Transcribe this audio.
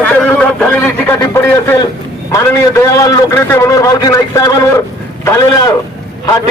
विरोधात झालेली टीका टिप्पणी असेल, माननीय दयावान लोकनेते मनोहर भाऊजी नाईक साहेबांवर झालेल्या हा.